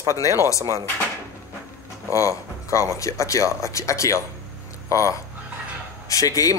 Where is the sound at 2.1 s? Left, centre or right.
Left.